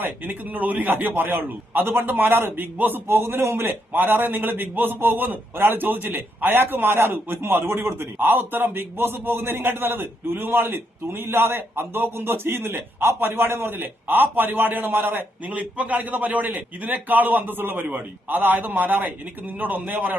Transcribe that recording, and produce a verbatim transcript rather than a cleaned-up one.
എനിക്ക് നിന്നോട് ഒരു കാര്യം പറയാനുള്ളൂ. അത് പണ്ട് മാരാർ ബിഗ് ബോസ് പോകുന്നതിന് മുമ്പിലെ മാരാറെ നിങ്ങൾ ബിഗ് ബോസ് പോകുമെന്ന് ഒരാൾ ചോദിച്ചില്ലേ, അയാൾക്ക് മാരാർ ഒരു മറുപടി കൊടുത്തിന്. ആ ഉത്തരം ബിഗ് ബോസ് പോകുന്നതിനും കാട്ടി നല്ലത് ലുലു മാളിൽ തുണിയില്ലാതെ അന്തോ കുന്തോ ചെയ്യുന്നില്ലേ ആ പരിപാടി എന്ന് പറഞ്ഞില്ലേ, ആ പരിപാടിയാണ് മാരാറെ നിങ്ങൾ ഇപ്പൊ കാണിക്കുന്ന പരിപാടിയില്ലേ ഇതിനേക്കാളും അന്തസ്സുള്ള പരിപാടി. അതായത് മാരാറെ എനിക്ക് നിന്നോട് ഒന്നേ പറയാനുള്ളൂ.